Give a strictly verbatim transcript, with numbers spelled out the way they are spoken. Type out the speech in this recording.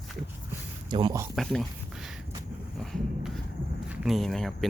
เดี๋ยวผมออกแป๊บนึง นี่นะครับเป็น